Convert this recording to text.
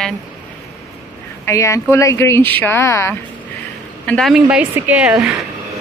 Ayan, kulay green siya. Ang daming bicycle.